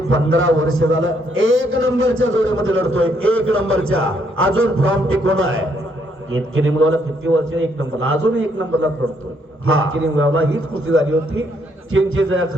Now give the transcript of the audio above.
15 वर्ष झालं एक नंबरच्या जोडीमध्ये लढतोय, एक नंबरच्या. अजून फॉर्म टिकून आहे. केतकी निमगावला किती वर्ष एक नंबरला, अजून एक नंबरला लढतोय. केतकी निमगावला हीच कुस्ती झाली होती. चिंचेचा.